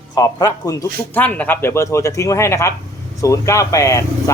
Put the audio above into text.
ขอบพระคุณทุกๆท่านนะครับ เดี๋ยวเบอร์โทรจะทิ้งไว้ให้นะครับ 098